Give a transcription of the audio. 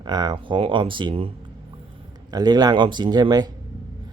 ของออมสิน เลขล่างออมสินใช่ไหม